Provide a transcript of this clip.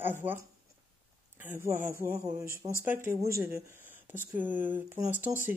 À voir. À voir, à voir. Je pense pas que les rouges, parce que pour l'instant, c'est